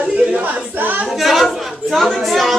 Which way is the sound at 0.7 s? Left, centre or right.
Right.